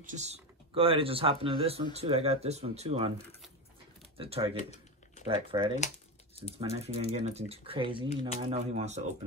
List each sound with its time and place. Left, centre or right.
0.0 s speech: right
4.2 s speech: centre